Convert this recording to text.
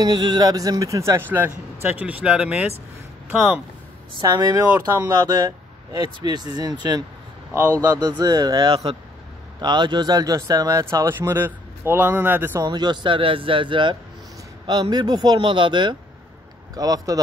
Bildiyiniz üzrə bizim bütün çəkilişlərimiz tam səmimi ortamdadır. Heç bir sizin üçün aldadıcı və yaxud daha gözəl göstərməyə çalışmırıq. Olanı nədirsə onu göstərir əziz izləyicilər. Baxın, bir bu formadadır. Qabaqda da.